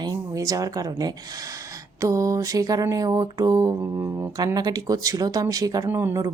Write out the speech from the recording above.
হয়ে যাওয়ার কারণে, তো সেই কারণে ও একটু কান্নাকাটি করছিল। তো আমি সেই কারণে অন্য রুমে।